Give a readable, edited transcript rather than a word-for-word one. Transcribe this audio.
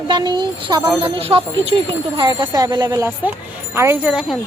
দানি, সাবানদানি সব কিছুই কিন্তু ভাইয়ের কাছে অ্যাভেলেবেল আছে। আর এই যে দেখেন।